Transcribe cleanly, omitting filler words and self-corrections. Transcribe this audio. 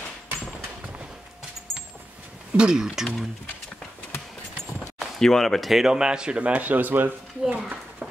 What are you doing? You want a potato masher to mash those with? Yeah.